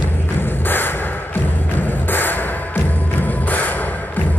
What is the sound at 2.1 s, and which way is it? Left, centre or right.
Music, left.